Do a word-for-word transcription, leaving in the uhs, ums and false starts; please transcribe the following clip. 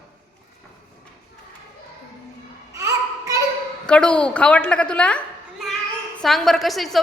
कडू. खाऊ वाटलं का तुला? सांग बरं, कशी चव?